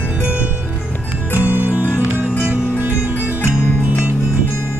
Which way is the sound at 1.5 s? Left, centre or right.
Right.